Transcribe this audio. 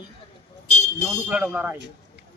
निवडणूक लढवणार आहे.